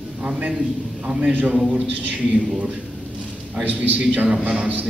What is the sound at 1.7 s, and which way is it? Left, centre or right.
Speech, right.